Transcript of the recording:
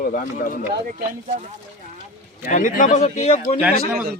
कॅनीत ना बसत ते एक गोणी.